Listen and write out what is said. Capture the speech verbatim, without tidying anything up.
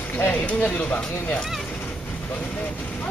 Eh, ini nggak dilubangin ya? Lubangin deh.